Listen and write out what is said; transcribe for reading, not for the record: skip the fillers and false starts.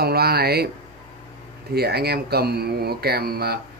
Dòng loa này thì anh em cầm kèm.